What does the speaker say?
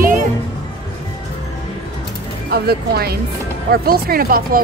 Of the coins, or full screen of Buffalo.